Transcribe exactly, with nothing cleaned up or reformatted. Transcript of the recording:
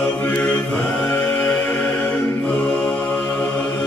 Lovelier than the